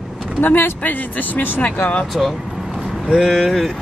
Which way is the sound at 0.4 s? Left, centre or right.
Left.